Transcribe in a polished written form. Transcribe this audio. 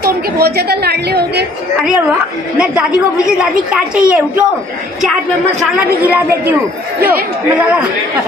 तो उनके बहुत ज्यादा लाडले हो गए। अरे वाह, मैं दादी को पूछी दादी क्या चाहिए, उठो चाट में मसाला भी खिला देती हूँ, लो मसाला।